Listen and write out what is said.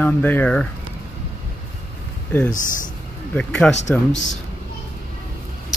Down there is the customs.